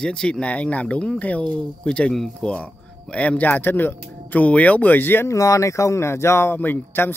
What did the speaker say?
Diễn xịn này anh làm đúng theo quy trình của em ra chất lượng. Chủ yếu bưởi diễn ngon hay không là do mình chăm.